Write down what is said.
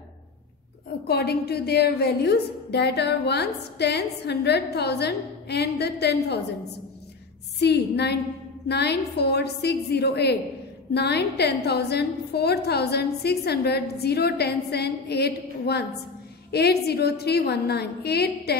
according to their values, that are ones, tens, hundred, thousand and the 10,000s. C 9 9 4 6 0 8, 9 10,000, 4,600, 0 tens and 8 ones. 80319, 8.